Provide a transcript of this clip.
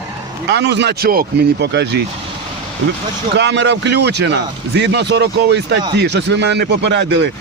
А ну значок мені покажіть. Камера включена згідно 40 статті. Щось ви мене не попередили.